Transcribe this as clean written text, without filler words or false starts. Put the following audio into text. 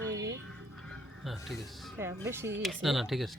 হ্যাঁ, ঠিক আছে। হ্যাঁ, বেশি। না না, ঠিক আছে।